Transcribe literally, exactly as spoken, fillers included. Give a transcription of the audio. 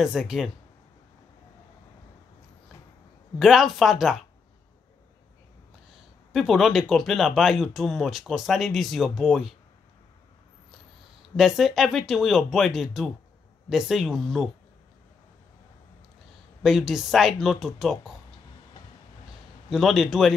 Again. Grandfather, people don dey complain about you too much concerning this your boy. They say everything wey your boy dey do, they say you know. But you decide not to talk. You no dey do anything.